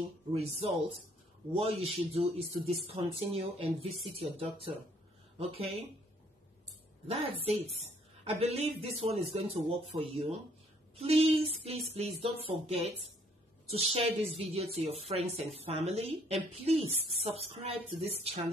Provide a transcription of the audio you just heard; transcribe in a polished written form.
Result, what you should do is to discontinue and visit your doctor. Okay, that's it. I believe this one is going to work for you. Please, please, please don't forget to share this video to your friends and family, and please subscribe to this channel.